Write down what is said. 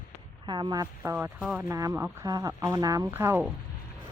พามาต่อท่อน้ำเอาน้ำเข้า